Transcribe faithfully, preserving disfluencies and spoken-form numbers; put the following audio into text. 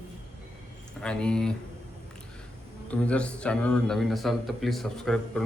आणि तुम्ही जर चॅनलवर नवीन असाल तर प्लीज सबस्क्राईब करून.